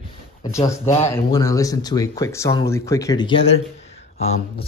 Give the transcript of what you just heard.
Adjust that, and we're gonna listen to a quick song really quick here together. Let's